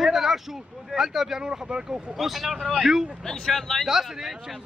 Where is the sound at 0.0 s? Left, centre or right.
Centre.